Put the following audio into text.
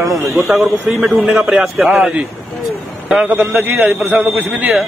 गोताखोर को फ्री में ढूंढने का प्रयास करते हैं। जी, तो गंदा चीज है, प्रशासन तो कुछ भी नहीं है।